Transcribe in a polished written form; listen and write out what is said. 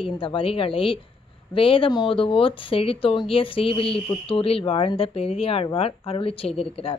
இந்த வரிகளை வேதமோதுவோர் செழித்தோங்கிய ஸ்ரீவில்லிபுத்தூரில் வாழ்ந்த பெரியாழ்வார் அருளிச் செய்திருக்கிறார்.